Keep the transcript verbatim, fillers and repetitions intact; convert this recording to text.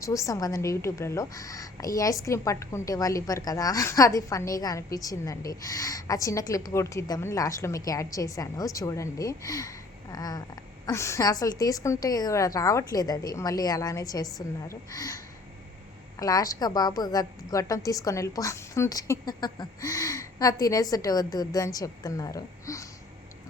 చూస్తాం కదండి యూట్యూబ్లలో, ఈ ఐస్ క్రీమ్ పట్టుకుంటే వాళ్ళు ఇవ్వరు కదా, అది ఫన్నీగా అనిపించిందండి. ఆ చిన్న క్లిప్ కూడా తీద్దామని లాస్ట్లో మీకు యాడ్ చేశాను, చూడండి. అసలు తీసుకుంటే రావట్లేదు అది, మళ్ళీ అలానే చేస్తున్నారు. లాస్ట్గా బాబు గొట్టం తీసుకొని వెళ్ళిపోతుంటే తినేస్తుంటే వద్దు వద్దు అని చెప్తున్నారు.